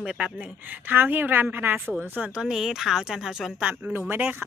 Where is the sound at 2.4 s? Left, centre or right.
Centre.